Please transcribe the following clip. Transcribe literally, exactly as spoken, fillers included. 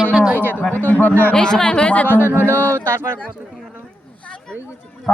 এই সময় হয়ে যেত। হলো, তারপর কত কি হলো।